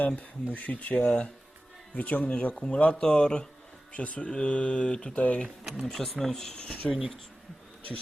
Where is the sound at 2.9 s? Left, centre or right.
Centre.